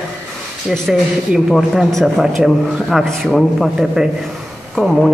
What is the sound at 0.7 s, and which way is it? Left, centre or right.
Speech, centre.